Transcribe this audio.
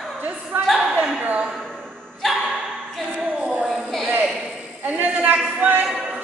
Just run with them, girl. Jump. Good boy. Good. And then the next one.